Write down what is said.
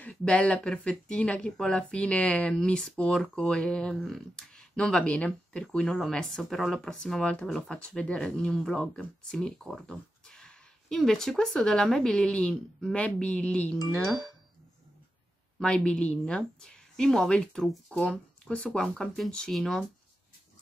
Bella, perfettina, che poi alla fine mi sporco e non va bene, per cui non l'ho messo, però la prossima volta ve lo faccio vedere in un vlog, se mi ricordo. Invece questo della Maybelline rimuove il trucco. Questo qua è un campioncino.